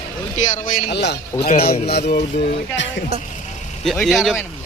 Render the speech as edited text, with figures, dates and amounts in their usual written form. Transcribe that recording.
168. 168. ఏం?